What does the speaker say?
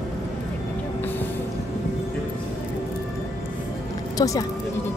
坐下。